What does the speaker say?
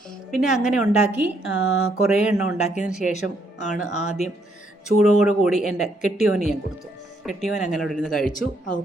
പിന്നെ അങ്ങനെ ഉണ്ടാക്കി കുറേ എണ്ണം ഉണ്ടാക്കിയതിന് ശേഷം ആണ് ആദ്യം ചൂടോടുകൂടി എന്റെ കെട്ടിയോന് ഞാൻ കൊടുത്തു. കെട്ടിയോൻ അങ്ങനെ അവിടെ ഇരുന്ന് കഴിച്ചു.